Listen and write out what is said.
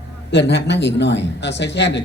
เกินหักนั่งอีกหน่อย ใส่แค่น